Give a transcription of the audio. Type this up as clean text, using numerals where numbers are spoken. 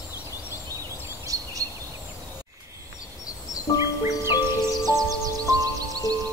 (no speech)